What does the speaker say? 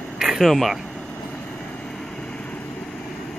Come on.